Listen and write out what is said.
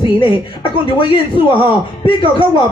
呢，啊，讲著我燕子啊吼，比较较活。